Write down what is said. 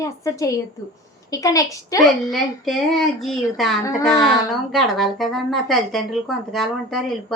అస్సలు చేయొద్దు. ఇక నెక్స్ట్ పెళ్ళంటే జీవితాంతకాలం గడవాలి కదమ్మా. తల్లిదండ్రులు కొంతకాలం ఉంటారు, వెళ్ళిపోతారు.